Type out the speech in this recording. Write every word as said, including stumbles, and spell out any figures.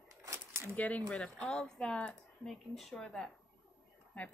I'm getting rid of all of that, making sure that my